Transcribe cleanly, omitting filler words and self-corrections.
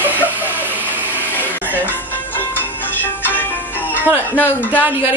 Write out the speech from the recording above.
Hold on. No, Dad, you gotta.